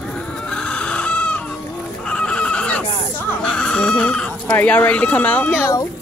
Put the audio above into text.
All right, you all ready to come out? No.